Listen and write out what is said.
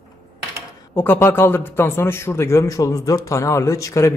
O kapağı kaldırdıktan sonra şurada görmüş olduğunuz 4 tane ağırlığı çıkarabiliyorsunuz.